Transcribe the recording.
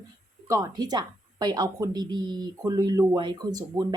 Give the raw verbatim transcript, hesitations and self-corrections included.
ก่อนที่จะไปเอาคนดีๆ คนรวยๆ คนสมบูรณ์